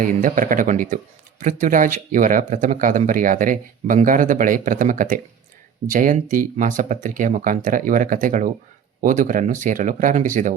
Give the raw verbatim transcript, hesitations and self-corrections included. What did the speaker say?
ಯಿಂದ ಪ್ರಕಟಗೊಂಡಿತು. ಪೃಥ್ವಿರಾಜ್ ಇವರ ಪ್ರಥಮ ಕಾದಂಬರಿಯಾದರೆ ಬಂಗಾರದ ಬಳೆ ಪ್ರಥಮ ಕಥೆ. ಜಯಂತಿ ಮಾಸಪತ್ರಿಕೆಯ ಮುಖಾಂತರ ಇವರ ಕಥೆಗಳು ಓದುಗರನ್ನು ಸೇರಲು ಪ್ರಾರಂಭಿಸಿದವು.